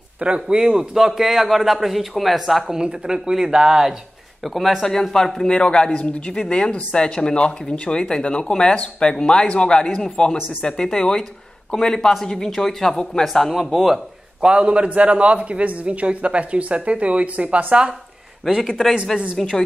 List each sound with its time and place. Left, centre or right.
0.2 s a man's voice: right; by 2.7 s centre
2.7 s speech: right
4.4 s a man's voice: centre
5.1 s speech: centre
5.5 s a man's voice: left; by 14.0 s centre
14.4 s a man's voice: right
18.7 s speech: centre